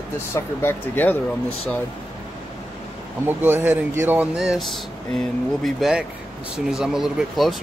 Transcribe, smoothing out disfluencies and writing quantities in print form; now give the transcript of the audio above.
This sucker back together on this side. I'm gonna go ahead and get on this, and we'll be back as soon as I'm a little bit closer.